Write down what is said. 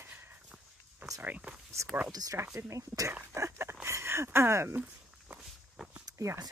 Sorry, squirrel distracted me. Yeah,